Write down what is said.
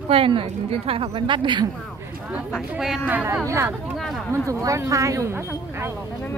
Quen rồi, điện thoại họ vẫn bắt được. Không phải quen mà là ý là mình dùng wifi.